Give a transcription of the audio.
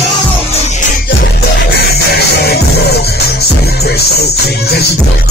So fresh, so clean.